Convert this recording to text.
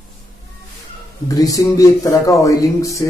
greasing भी एक तरह का ऑयलिंग से